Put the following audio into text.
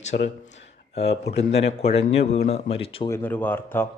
Teacher പൊടുന്നനെ കുഴഞ്ഞു വീണ് മരിച്ചു എന്നൊരു വാർത്ത.